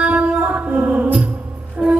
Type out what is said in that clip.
วุธ